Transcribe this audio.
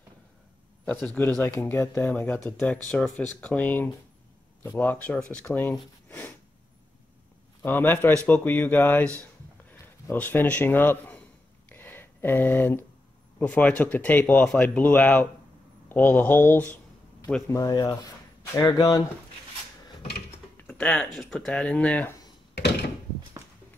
That's as good as I can get them. I got the deck surface clean, the block surface clean. After I spoke with you guys, I was finishing up, and before I took the tape off, I blew out all the holes with my air gun. Just put that in there.